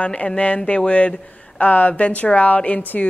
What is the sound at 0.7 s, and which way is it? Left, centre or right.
A woman's voice, left.